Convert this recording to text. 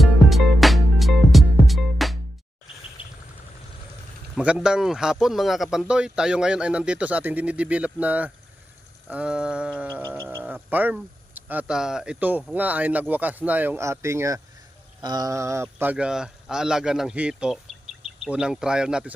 Magandang hapon, mga kapandoy. Tayo ngayon ay nandito sa ating dinidevelop na farm. At ito nga ay nagwakas na yung ating pag-aalaga ng hito. Unang trial natin sa